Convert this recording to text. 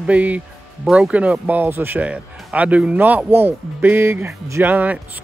Be broken up balls of shad. I do not want big, giant